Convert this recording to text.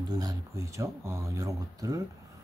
눈알이 보이죠? 이런 것들을.